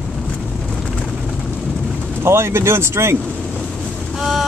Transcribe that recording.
How long have you been doing string?